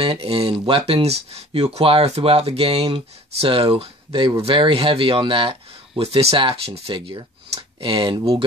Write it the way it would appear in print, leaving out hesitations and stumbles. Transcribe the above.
And weapons you acquire throughout the game. So they were very heavy on that with this action figure. And we'll go.